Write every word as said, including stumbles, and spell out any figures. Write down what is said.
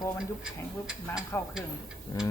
พอมันยุบแข็งปุ๊บน้ำเข้าเครื่อง อื